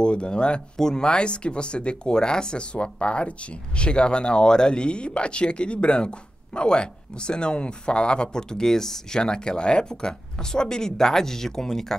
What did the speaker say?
Não é? Por mais que você decorasse a sua parte, chegava na hora ali e batia aquele branco. Mas ué, você não falava português já naquela época? A sua habilidade de comunicação